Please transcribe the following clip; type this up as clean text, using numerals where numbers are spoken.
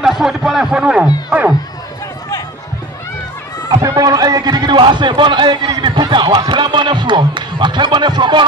Da so wɔ Deeper Life no o. Oh. Afei bɔɔl no ɛyɛ gidigidi wɔ ha sɛ bɔɔl no ɛyɛ gidigidi. Peter wakra bɔɔl no floɔ, wakra bɔɔl no floɔ, bɔɔl.